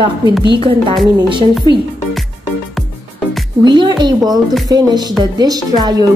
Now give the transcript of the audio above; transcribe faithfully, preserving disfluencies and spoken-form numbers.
Will be contamination free. We are able to finish the dish dryer.